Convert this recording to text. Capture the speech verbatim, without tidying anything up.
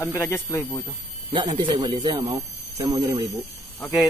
Ambil aja sepuluh ribu itu. Enggak, nanti saya kembali. Saya nggak mau. Saya maunya lima ribu. Oke.